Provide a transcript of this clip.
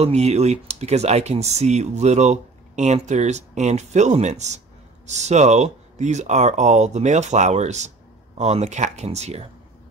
Immediately because I can see little anthers and filaments. So these are all the male flowers on the catkins here.